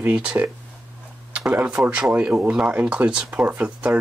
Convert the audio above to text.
V2. And unfortunately, it will not include support for the